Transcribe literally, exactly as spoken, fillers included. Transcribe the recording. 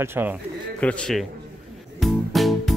팔천 원. 그렇지.